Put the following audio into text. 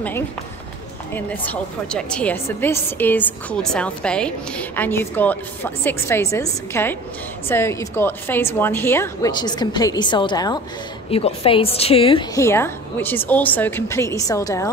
In this whole project here. So this is called Southbay, and you've got 6 phases, okay? So you've got phase 1 here, which is completely sold out. You've got phase 2 here, which is also completely sold out.